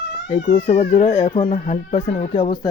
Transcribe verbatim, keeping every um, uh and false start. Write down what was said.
এই ক্রসওভার জোড়া এখন hundred percent okay অবস্থা।